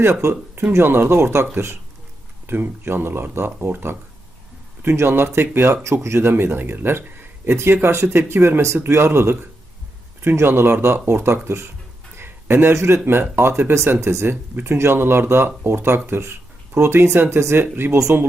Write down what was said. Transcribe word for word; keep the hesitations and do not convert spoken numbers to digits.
Yapı tüm canlılarda ortaktır. Tüm canlılarda ortak. Bütün canlılar tek veya çok hücreden meydana gelirler. Etkiye karşı tepki vermesi duyarlılık bütün canlılarda ortaktır. Enerji üretme, A T P sentezi bütün canlılarda ortaktır. Protein sentezi ribozom.